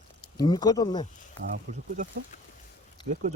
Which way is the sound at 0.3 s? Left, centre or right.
Centre.